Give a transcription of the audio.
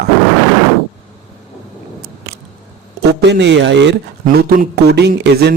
OpenAI এর নতুন coding agent.